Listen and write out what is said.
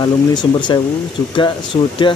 Alumni Sumbersewu juga sudah